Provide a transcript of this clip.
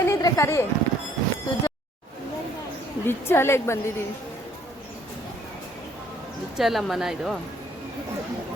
ಏನಿದ್ರೆ ಕರಿ. ಸುಜ ಬಿಚ್ಚಾಲೆಗೆ ಬಂದಿದ್ದೀವಿ. ಬಿಚ್ಚಾಲಮ್ಮನ ಇದು.